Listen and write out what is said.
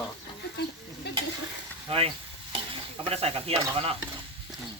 เฮ้ย เขาไม่ได้ใส่กระเทียมหรอกเนาะ